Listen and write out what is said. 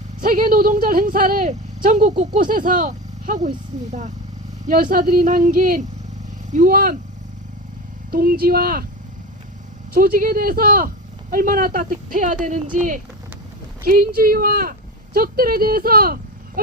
세계 노동절 행사를 전국 곳곳에서 하고 있습니다. 열사들이 남긴 유언, 동지와 조직에 대해서 얼마나 따뜻해야 되는지, 개인주의와 적들에 대해서.